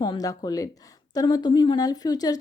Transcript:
Form दाखवलेत. तर मग तुम्ही म्हणाल, फ्युचर.